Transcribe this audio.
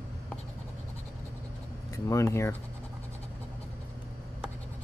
Come on here.